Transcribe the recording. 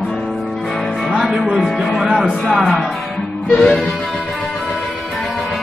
Like it was going out of style.